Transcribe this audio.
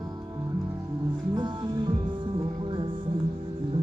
You see,